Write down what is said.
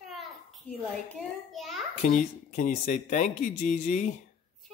You like it? Yeah. Can you say thank you, Gigi?